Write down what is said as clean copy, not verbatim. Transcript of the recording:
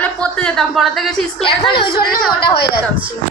পড়তে যেতাম, পড়াতে গেছি স্কুলে। এখন ওই জন্য মোটা হয়ে যাচ্ছি।